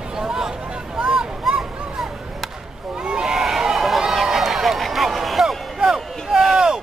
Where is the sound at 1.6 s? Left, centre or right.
Centre.